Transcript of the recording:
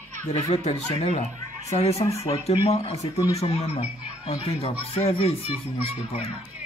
Des reflets traditionnels, ça ressemble fortement à ce que nous sommes même en train d'observer ici sur notre borne.